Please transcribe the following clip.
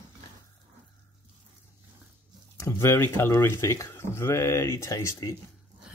Very calorific, very tasty.